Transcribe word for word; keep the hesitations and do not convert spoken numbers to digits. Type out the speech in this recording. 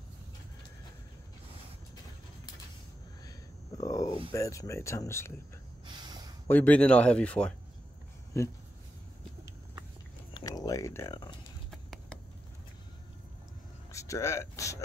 Oh, bed's made. Time to sleep. What are you breathing all heavy for? Hmm? Lay down. Stretch.